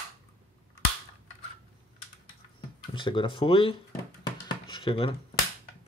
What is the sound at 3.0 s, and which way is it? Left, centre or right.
Speech, left.